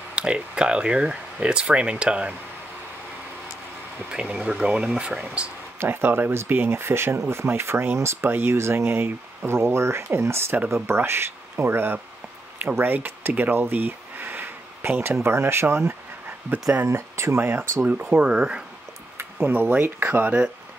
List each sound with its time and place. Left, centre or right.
0.1 s speech: centre
4.1 s speech: centre
5.8 s speech: right
13.6 s a sound: right
15.2 s speech: right
16.3 s dog: right
16.9 s speech: right
17.4 s speech: right; by 18.6 s centre
19.4 s speech: right